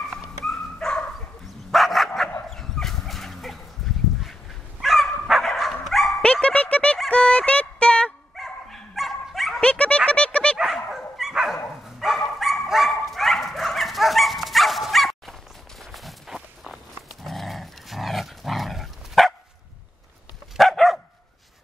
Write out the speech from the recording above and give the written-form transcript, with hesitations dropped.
Piku, piku, piku, tyttö. Piku, piku, piku, piku.